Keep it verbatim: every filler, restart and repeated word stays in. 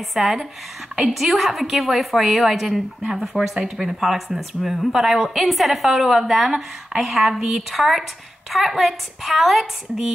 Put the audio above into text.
Said. I do have a giveaway for you. I didn't have the foresight to bring the products in this room, but I will inset a photo of them. I have the Tarte Tartelette palette, the